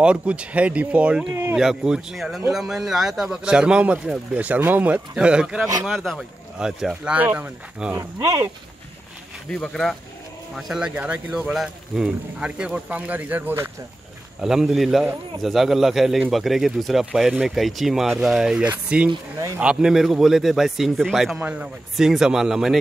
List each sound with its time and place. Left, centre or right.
0.0 s a man's voice: centre
5.1 s speech: centre
5.9 s a man's voice: centre
6.6 s speech: centre
7.2 s speech: right
7.9 s speech: right
9.5 s speech: centre
10.5 s a man's voice: centre
11.0 s speech: centre
11.5 s speech: centre; by 13.6 s right
14.4 s a man's voice: centre
21.4 s speech: right
21.9 s speech: centre